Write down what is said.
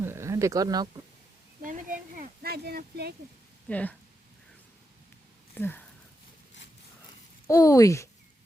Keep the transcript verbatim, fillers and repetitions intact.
Det er godt nok. Hvad med den her? Nej, den er flækket. Ja. Ui.